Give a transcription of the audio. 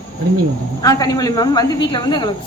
Kanimozhi ma'am வந்து வீட்டில் வந்து எங்களுக்கு.